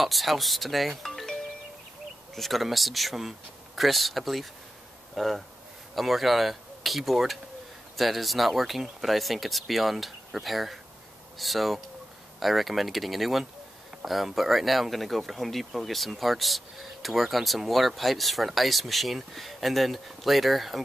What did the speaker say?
Scott's house today. Just got a message from Chris, I believe. I'm working on a keyboard that is not working, but I think it's beyond repair, so I recommend getting a new one. But right now I'm going to go over to Home Depot, get some parts to work on some water pipes for an ice machine, and then later I'm